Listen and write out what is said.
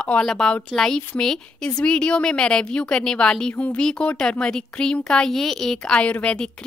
All about life में। इस video में मैं रिव्यू करने वाली हूँ वीको टर्मरिक क्रीम का। ये एक आयुर्वेदिक